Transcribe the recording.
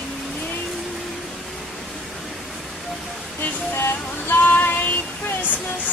It felt like Christmas.